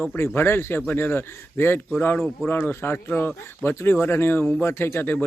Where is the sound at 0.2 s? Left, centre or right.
Left.